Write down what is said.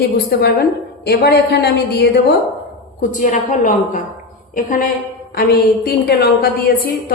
বুঝতে পারবেন। এবার এখানে আমি দিয়ে দেব কুচিয়ে রাখা লঙ্কা। এখানে আমি 3টে লঙ্কা দিয়েছি।